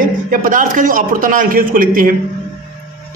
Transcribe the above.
या पदार्थ का जो अपवर्तनांक है उसको लिखते हैं।